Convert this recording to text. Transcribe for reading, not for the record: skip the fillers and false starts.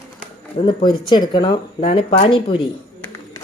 ഇതൊന്ന് പൊരിച്ചെടുക്കണം. ഇതാണ് പാനിപൂരി.